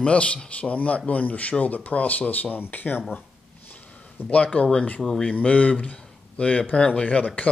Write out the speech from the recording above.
Mess, so I'm not going to show the process on camera. The black O-rings were removed. They apparently had a cut.